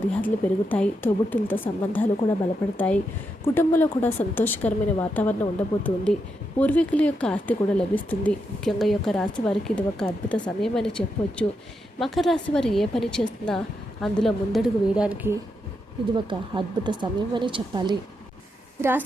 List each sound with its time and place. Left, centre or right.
0.1 s a woman's voice: centre
16.1 s speech: centre
18.8 s a woman's voice: centre